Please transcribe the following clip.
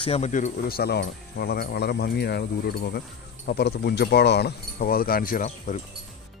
ചെയ്യാൻ പറ്റിയൊരു സ്ഥലമാണ്. വളരെ വളരെ ഭംഗിയാണ് ദൂരോട്ട് നോക്കാൻ. അപ്പുറത്ത് പുഞ്ചപ്പാടമാണ്. അപ്പോൾ അത് കാണിച്ചു തരാം, വരും.